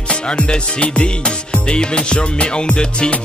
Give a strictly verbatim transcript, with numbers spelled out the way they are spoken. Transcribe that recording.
And the C Ds. They even show me on the T V.